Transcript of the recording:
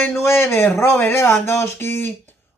9, Robert Lewandowski.